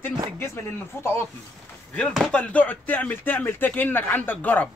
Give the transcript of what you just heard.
تلمس الجسم، لأن الفوطه قطن، غير الفوطه اللي تقعد تعمل كأنك عندك جرب.